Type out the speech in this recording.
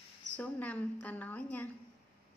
Số 5 ta nói nha.